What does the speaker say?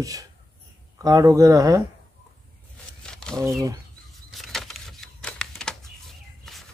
कुछ कार्ड वगैरह है और।